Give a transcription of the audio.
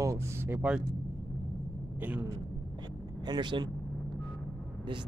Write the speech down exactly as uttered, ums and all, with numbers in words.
Skate Park in Henderson. This is